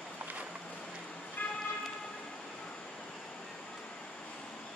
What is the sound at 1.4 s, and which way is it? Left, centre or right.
Vehicle, left.